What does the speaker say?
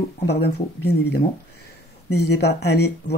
En barre d'infos, bien évidemment. N'hésitez pas à aller voir.